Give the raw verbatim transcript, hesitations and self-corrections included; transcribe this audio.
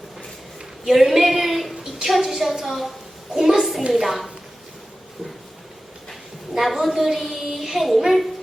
열매를 익혀주셔서 고맙습니다. 나무들이 해님을.